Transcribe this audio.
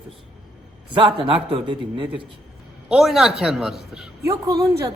Zaten aktör dediğin nedir ki? Oynarken varızdır. Yok olunca.